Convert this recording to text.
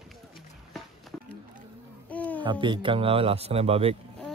අපි එක්කන් ආව ලස්සන බබෙක්.